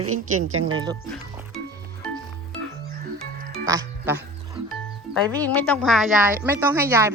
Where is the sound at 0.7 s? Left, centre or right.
Centre.